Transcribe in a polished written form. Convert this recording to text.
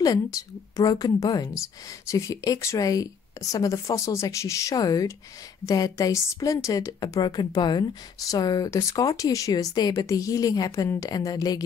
Splint broken bones. So if you x-ray, some of the fossils actually showed that they splinted a broken bone. So the scar tissue is there, but the healing happened and the leg